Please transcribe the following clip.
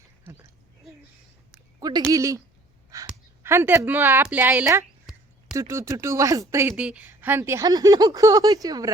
कुठं गेली? हानत्यात मग आपल्या आईला तुटू तुटू वाजतय ती. हानती, हाणू नको शुभ्रा.